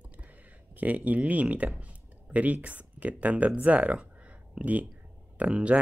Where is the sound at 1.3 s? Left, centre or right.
Right.